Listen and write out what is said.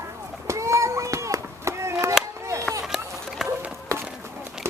Really?